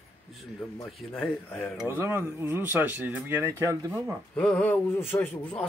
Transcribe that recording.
Bizim de makineyi ayarlıyor. O zaman uzun saçlıydım, gene keldim ama. Ha, uzun saçlı, uzun.